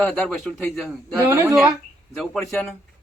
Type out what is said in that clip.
10,000 વસૂલ થઈ જશે. જવું ને જોવા? જવું પડશે ને.